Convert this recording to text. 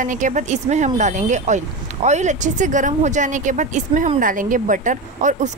जाने के बाद इसमें हम डालेंगे ऑयल। ऑयल अच्छे से गर्म हो जाने के बाद इसमें हम डालेंगे बटर और उस।